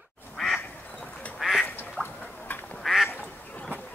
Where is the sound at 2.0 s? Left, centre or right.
Centre.